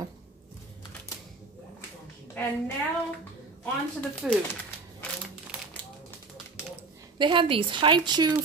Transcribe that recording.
And now, on to the food. They had these Hi-Chew